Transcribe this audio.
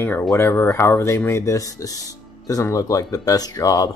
Or whatever, however they made this, this doesn't look like the best job.